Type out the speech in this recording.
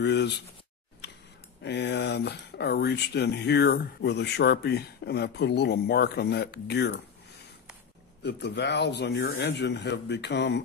Is, and I reached in here with a Sharpie and I put a little mark on that gear. If the valves on your engine have become